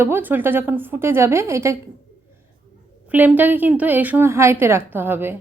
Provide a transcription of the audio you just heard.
দেবো। ঝোলটা যখন ফুটে যাবে, এটা ফ্লেমটাকে কিন্তু এই সময় হাইতে রাখতে হবে।